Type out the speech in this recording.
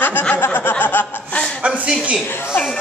I'm thinking.